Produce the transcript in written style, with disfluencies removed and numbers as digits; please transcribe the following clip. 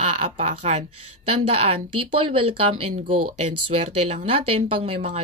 Maaapakan. Tandaan, people will come and go and swerte lang natin pag may mga